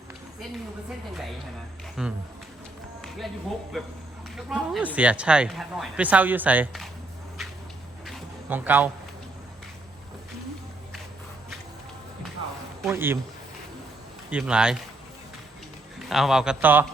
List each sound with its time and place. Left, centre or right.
2.0 s speech: centre
3.7 s speech: centre
8.0 s a sound: centre
12.8 s speech: centre
14.3 s speech: centre
16.0 s speech: centre